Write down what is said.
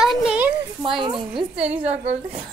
Your name? My name is Jenisha Gold.